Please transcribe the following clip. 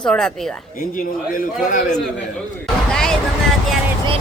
Soda પીવા. Engine પેલું છોડાવેલું છે. ગાઈસ, અમે અત્યારે ટ્રેન.